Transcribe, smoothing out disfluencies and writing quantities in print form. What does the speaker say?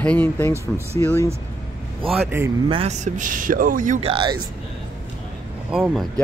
Hanging things from ceilings. What a massive show, you guys. Oh my God.